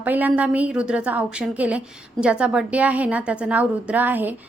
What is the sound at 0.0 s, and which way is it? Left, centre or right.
A woman's voice, centre.